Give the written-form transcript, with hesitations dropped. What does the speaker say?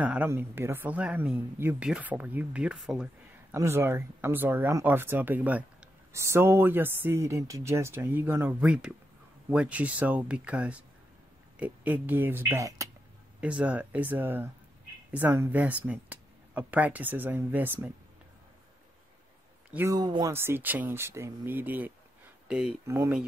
No, I don't mean beautiful. I mean you beautiful. You beautifuler. I'm sorry. I'm off topic, but sow your seed into gesture and you're gonna reap what you sow, because it gives back. It's an investment. A practice is an investment. You won't see change the moment.